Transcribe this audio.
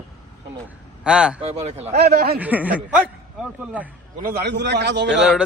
শোনো। হ্যাঁ। কয়বারে খেলা? কোনো জানি জোড়া কাজ হবে না। ওটা।